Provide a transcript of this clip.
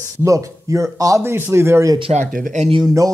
Look, you're obviously very attractive and you know